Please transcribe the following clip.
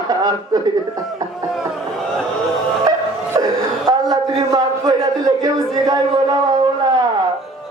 আল্লাহ তুমি মাফ কইরা দিলে কেউ জিগাইব না মাওলা।